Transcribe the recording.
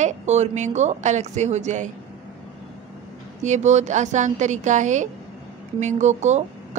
और मैंगो अलग से हो जाए। ये बहुत आसान तरीका है मैंगो को।